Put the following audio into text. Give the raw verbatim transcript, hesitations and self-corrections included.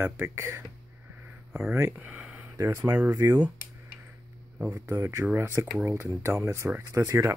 Epic. Alright, there's my review of the Jurassic World Indominus Rex. Let's hear that.